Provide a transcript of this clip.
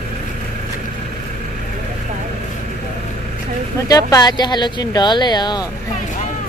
Mà cho bà cho hello chuyện đóเลยอ่ะ.